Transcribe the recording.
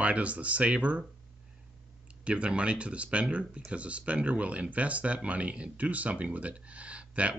Why does the saver give their money to the spender? Because the spender will invest that money and do something with it that